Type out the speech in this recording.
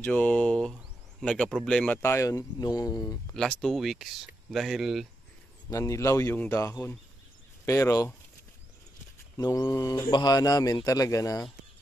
Medyo nagka-problema tayo nung last 2 weeks dahil nanilaw yung dahon. Pero nung baha namin talaga na.